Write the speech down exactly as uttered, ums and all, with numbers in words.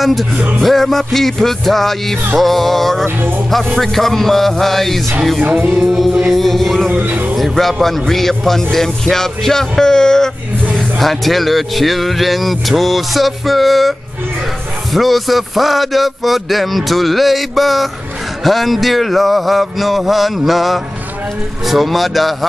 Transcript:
Where my people die for. Africa, my eyes behold. They rob and rape and them capture her and tell her children to suffer. Flows a father for them to labor, and their law have no honor. So mother.